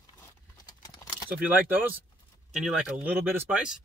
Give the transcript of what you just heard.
So if you like those and you like a little bit of spice,